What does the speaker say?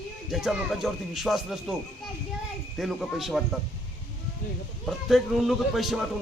ज्याच्या लोकांच्यावरती विश्वास नसतो ते लोक पैसे वाटतात. प्रत्येक निवडणुकीत पैसे वाटून.